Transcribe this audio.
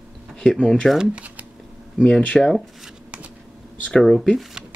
Hitmonchan, Mienshao, Skorupi,